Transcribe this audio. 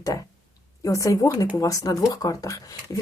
І оцей вогник у вас на двох картах.